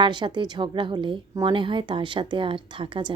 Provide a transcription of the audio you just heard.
তার সাথে ঝগড়া হলে মনে হয় তার সাথে আর থাকা যায়।